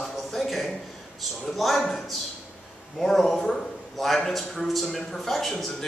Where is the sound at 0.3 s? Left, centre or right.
Centre.